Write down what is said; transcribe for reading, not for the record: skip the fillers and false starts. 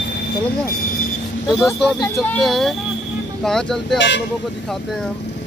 चलो ना। तो दोस्तों अभी चलते हैं, कहाँ चलते हैं आप लोगों को दिखाते हैं हम।